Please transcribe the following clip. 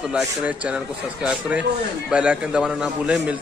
तो लाइक करें, चैनल को सब्सक्राइब करें, बेल आइकन दबाना ना भूलें।